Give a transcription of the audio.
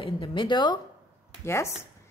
In the middle, yes.